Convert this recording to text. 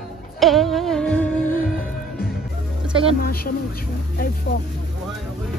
Uthengeni? Amashumi ayi-4.